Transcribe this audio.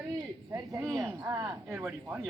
சரி சரிங்க. ஏர்வாடி பாணி.